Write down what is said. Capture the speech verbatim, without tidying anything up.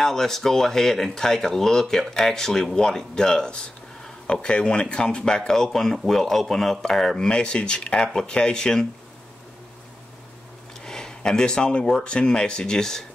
Now let's go ahead and take a look at actually what it does. Okay, when it comes back open, we'll open up our message application. And this only works in messages.